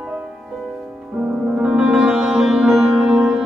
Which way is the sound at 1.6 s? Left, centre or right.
Centre.